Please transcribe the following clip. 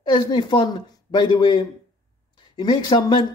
Isn't he fun, by the way? He makes a mint.